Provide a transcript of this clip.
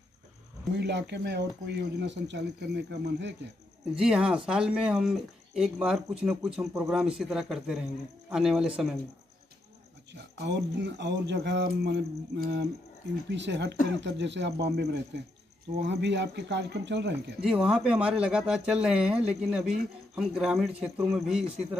इलाके में और कोई योजना संचालित करने का मन है क्या? जी हाँ, साल में हम एक बार कुछ न कुछ हम प्रोग्राम इसी तरह करते रहेंगे आने वाले समय में। अच्छा, और जगह यूपी से हट कर इधर, जैसे आप बॉम्बे में रहते हैं तो वहाँ भी आपके कार्यक्रम चल रहे हैं क्या? जी, वहाँ पे हमारे लगातार चल रहे हैं, लेकिन अभी हम ग्रामीण क्षेत्रों में भी इसी तरह।